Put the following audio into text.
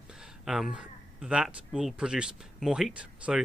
That will produce more heat, so